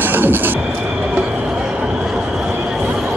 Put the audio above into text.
(no speech)